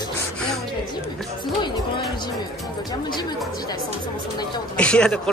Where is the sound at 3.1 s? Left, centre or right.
Centre.